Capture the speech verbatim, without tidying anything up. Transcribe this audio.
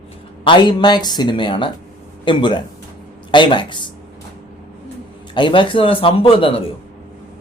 IMAX സിനിമയാണ് Empuraan. IMAX IMAX എന്ന് പറയുന്ന സംഭവം എന്താണെന്നറിയോ?